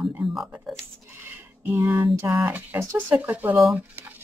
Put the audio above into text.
In love with this. And if you guys, just a quick little